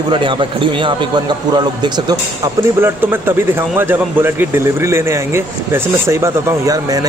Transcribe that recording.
Bullet यहाँ पे खड़ी हुई है, आप एक बार इनका पूरा लुक देख सकते हो। अपनी बुलेट तो मैं तभी दिखाऊंगा जब हम बुलेट की डिलीवरी लेने आएंगे। वैसे मैं सही बात बताऊँ यार, मैंने।